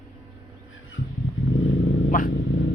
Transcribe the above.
มา